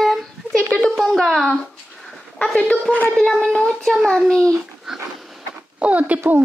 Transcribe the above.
Ți-ai pierdut punga! A pierdut punga de la mânuță, mami! Uite punga.